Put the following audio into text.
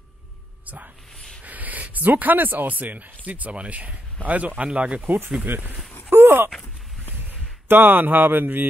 So. So kann es aussehen. Sieht's aber nicht. Also Anlage Kotflügel. Dann haben wir.